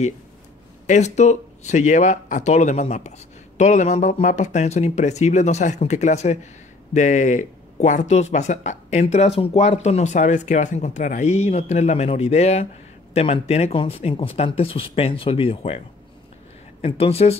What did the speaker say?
Esto se lleva a todos los demás mapas. Todos los demás mapas también son impredecibles, no sabes con qué clase de cuartos entras a un cuarto, no sabes qué vas a encontrar ahí, no tienes la menor idea. Te mantiene en constante suspenso el videojuego. Entonces,